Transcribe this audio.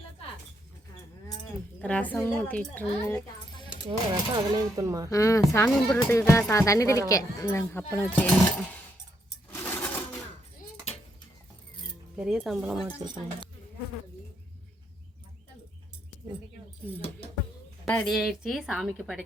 ரசம் ஊற்றிட்டுருங்க. ரசம் அதிலே ஊற்றணுமா? ஆ, சாமி கும்பிட்றதுக்குக்கா தண்ணி தெளிக்க. இந்தாங்க, அப்பளம் வச்சு. பெரிய தம்பளமாக வச்சுருக்காங்க. ரெடி ஆயிடுச்சு. சாமிக்கு படை.